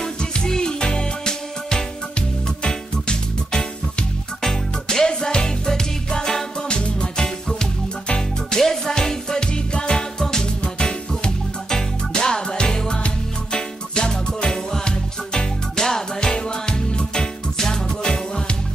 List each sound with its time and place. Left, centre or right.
0.0 s music: centre
5.0 s music: centre